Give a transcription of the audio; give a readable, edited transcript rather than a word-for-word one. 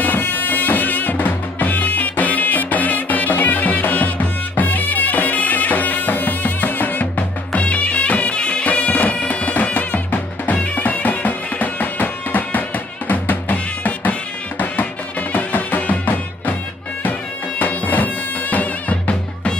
(no speech)